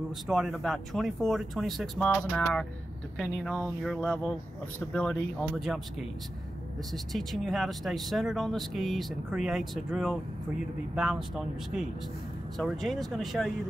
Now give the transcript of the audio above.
We will start at about 24 to 26 miles an hour, depending on your level of stability on the jump skis. This is teaching you how to stay centered on the skis and creates a drill for you to be balanced on your skis. So Regina's going to show you the